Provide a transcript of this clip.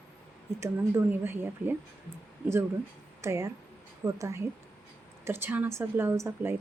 इथं मग दोन्ही बाही आपल्या जोडून तयार होत आहेत. तर छान असा ब्लाऊज आपला.